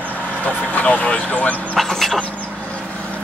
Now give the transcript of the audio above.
Don't think he knows where he's going.